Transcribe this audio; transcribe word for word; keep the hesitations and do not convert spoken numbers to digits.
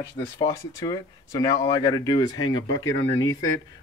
This faucet to it. So now all I gotta do is hang a bucket underneath it.